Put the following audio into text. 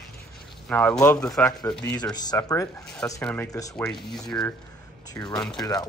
Now I love the fact that these are separate. That's gonna make this way easier to run through that